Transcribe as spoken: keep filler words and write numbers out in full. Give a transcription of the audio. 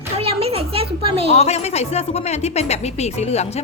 เขายังไม่ใส่เสื้อซูเปอร์แมน อ๋อเขายังไม่ใส่เสื้อซูเปอร์แมนที่เป็นแบบมีปีกสีเหลืองใช่